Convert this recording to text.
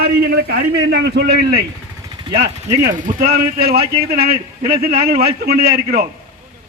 எங்களுக்கு அடிமை என்று நாங்கள் சொல்லவில்லை. எங்க முத்துராமலிங்க வாக்கியத்தை நாங்கள் தினசரி நாங்கள் வாசித்துக் கொண்டே இருக்கிறோம்.